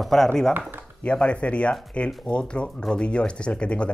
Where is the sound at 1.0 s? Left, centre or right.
Left.